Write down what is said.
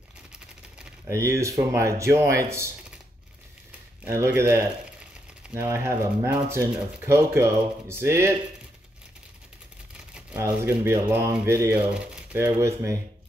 I use for my joints. And look at that. Now I have a mountain of cocoa. You see it? Wow, this is going to be a long video. Bear with me.